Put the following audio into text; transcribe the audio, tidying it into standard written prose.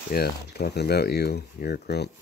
Yeah, I'm talking about you. You're a crump.